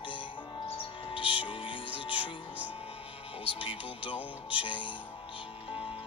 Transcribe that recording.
Day to show you the truth. Most people don't change.